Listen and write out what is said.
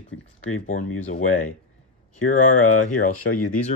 Graveborn Muse away. Here are, here, I'll show you. These are